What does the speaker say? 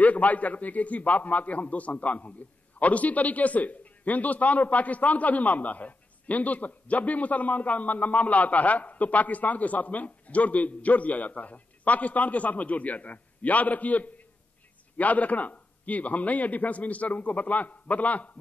एक भाई क्या कहते हैं कि एक ही बाप मां के हम दो संतान होंगे। और उसी तरीके से हिंदुस्तान और पाकिस्तान का भी मामला है। हिंदुस्तान जब भी मुसलमान का मामला आता है तो पाकिस्तान के साथ में जोड़ दिया जाता है, पाकिस्तान के साथ में जोड़ दिया जाता है। याद रखिए, याद रखना कि हम नहीं है डिफेंस मिनिस्टर, उनको बतला।